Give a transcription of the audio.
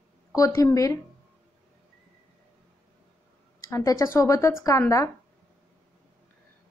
कोथिंबीर आणि त्याच्यासोबतच कांदा.